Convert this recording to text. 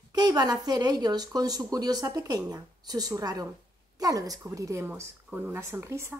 ¿Qué iban a hacer ellos con su curiosa pequeña? Susurraron. Ya lo descubriremos, con una sonrisa.